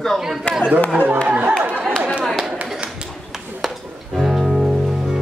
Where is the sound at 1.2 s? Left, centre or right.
Right.